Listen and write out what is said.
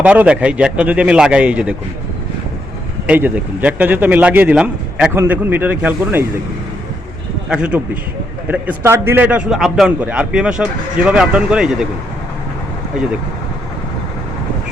আবারও দেখাই, জ্যাকটা যদি আমি লাগাই, এই যে দেখুন, এই যে দেখুন, জ্যাকটা যেহেতু আমি লাগিয়ে দিলাম, এখন দেখুন মিটারে খেয়াল করুন, এই যে দেখুন 124। এটা স্টার্ট দিলে এটা শুধু আপ ডাউন করে, আরপিএম এর সাথে যেভাবে আপ ডাউন করে, এই যে দেখুন, এই যে দেখুন।